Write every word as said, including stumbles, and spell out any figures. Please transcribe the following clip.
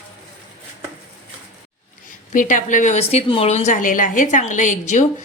पीठ आपलं व्यवस्थित मळून झालेलं आहे, चांगलं एकजीव.